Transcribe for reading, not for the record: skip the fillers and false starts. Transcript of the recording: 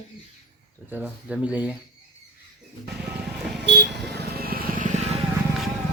તો ચલો જમી લઈએ.